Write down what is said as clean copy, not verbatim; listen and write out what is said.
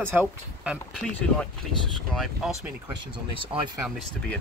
That's helped. Please do like, please subscribe, ask me any questions on this. I found this to be a